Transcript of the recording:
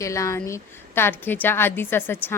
केला आणि तारखेच्या आधीच असा छान.